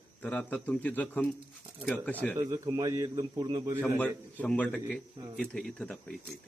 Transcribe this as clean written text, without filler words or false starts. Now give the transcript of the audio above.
तर आता तुमची जखम कशी झाली? आता जखम माझी एकदम पूर्ण बरी झाली. 100% इथे इथे दाखवा, इथे इथे.